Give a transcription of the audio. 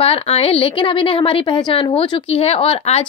बार आए, लेकिन अब इन्हें हमारी पहचान हो चुकी है और आज।